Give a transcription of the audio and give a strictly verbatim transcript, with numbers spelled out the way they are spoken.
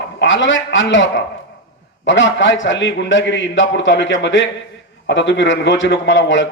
आला नाही, आणला होता. बघा काय चालली गुंडागिरी इंदापूर तालुक्यामध्ये. आता तुम्ही रणगावचे लोक मला ओळख.